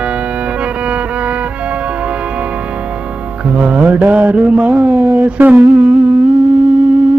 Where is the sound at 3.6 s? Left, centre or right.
Right.